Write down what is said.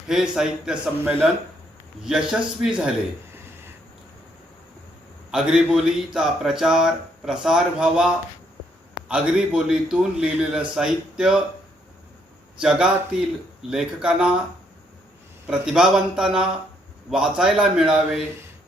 हे साहित्य संमेलन यशस्वी झाले. आगरी बोलीचा प्रचार प्रसार व्हावा, आगरी बोलीतून लिहिलेलं साहित्य जगातील लेखकांना, प्रतिभावंतांना वाचायला मिळावे.